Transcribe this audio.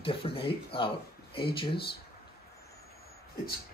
Different ages. It's